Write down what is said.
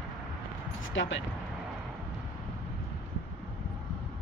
Stop it.